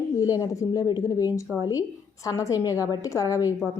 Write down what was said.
వీలైనంత సిమ్లో పెట్టుకుని వేయించుకోవాలి. సన్న సేమియా కాబట్టి త్వరగా వేగిపోతుంది.